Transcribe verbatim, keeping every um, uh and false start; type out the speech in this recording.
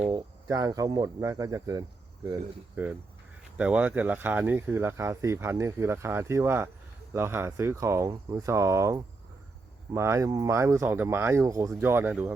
จ้างเขาหมดน่าก็จะเกินเกินเกิน แต่ว่าถ้าเกิดราคานี้คือราคา สี่พัน นี่คือราคาที่ว่าเราหาซื้อของมือสอง ไม้ไม้มือสองแต่ไม้อยู่โอ้โหสุดยอดนะดูครับ